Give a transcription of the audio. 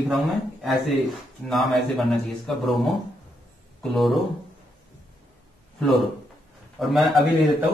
लिख रहा हूं मैं, ऐसे नाम ऐसे बनना चाहिए इसका, bromo chloro fluoro. और मैं अभी लिख देता हूं।